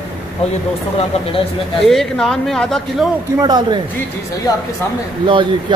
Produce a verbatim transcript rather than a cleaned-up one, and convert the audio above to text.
और ये दो सौ ग्राम का पेड़ा है, इसमें एक नान में आधा किलो कीमा डाल रहे हैं। जी जी सही, आपके सामने। लो जी, क्या।